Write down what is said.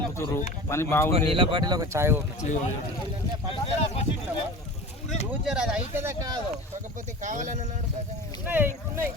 పంపుతుర్రు. పని బాగుంది. నీళ్ళ బాటిల్ ఒక చాయ్. ఫ్యూచర్ అది అవుతుందా కాదు, కాకపోతే కావాలని అన్నాడు.